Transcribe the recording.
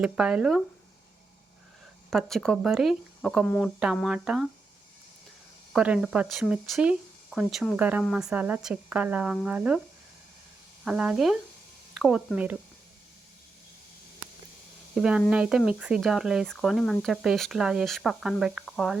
ఉల్లిపాయలు, పచ్చి కొబ్బరి, ఒక 3 టమాటా, ఒక 2 పచ్చిమిర్చి, కొంచెం గరం మసాలా, చెక్క లవంగాలు, అలాగే కొత్తిమీర. ఇవి అన్నీ అయితే మిక్సీ జార్లో వేసుకొని మంచిగా పేస్ట్లా చేసి పక్కన పెట్టుకోవాలి.